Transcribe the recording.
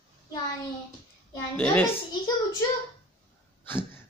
Yani Deniz. Dönmesi 2,5.